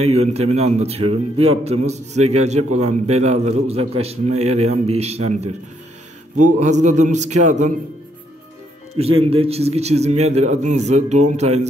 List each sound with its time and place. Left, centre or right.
0.0 s a man's voice: right
8.9 s a man's voice: right